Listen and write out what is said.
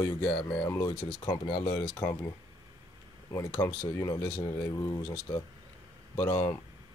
Loyal guy, man. I'm loyal to this company. I love this company when it comes to, you know, listening to their rules and stuff. But